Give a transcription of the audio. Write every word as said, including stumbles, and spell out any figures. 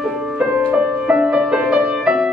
(no speech)